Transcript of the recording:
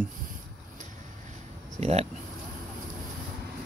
See that?